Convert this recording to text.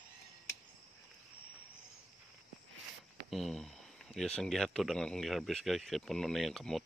Yes, ang gihatod ang akong giharvest, guys, kay puno na yung kamot.